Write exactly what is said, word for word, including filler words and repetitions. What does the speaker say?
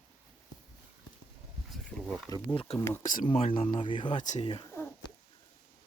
Цифрова приборка, максимальна навігація.